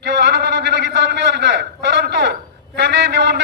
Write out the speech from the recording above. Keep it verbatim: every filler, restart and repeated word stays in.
किंवा अनुमोदन दिलं की चांगली योजना आहे, परंतु त्यांनी निवडणूक.